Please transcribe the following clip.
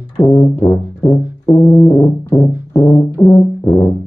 (no speech)